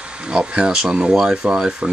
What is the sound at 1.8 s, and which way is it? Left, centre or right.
Speech, right.